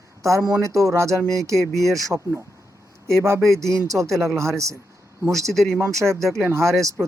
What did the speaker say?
তার মনে তো রাজার মেয়েকে বিয়ের স্বপ্ন। এভাবেই দিন চলতে লাগলো হারেসের। মসজিদের ইমাম সাহেব দেখলেন হারেস।